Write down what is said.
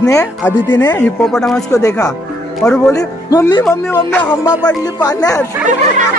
ने अदिति ने हिप्पोपोटामस को देखा और बोली, "mummy, mummy, mummy, हंबा पडली पाण्यात."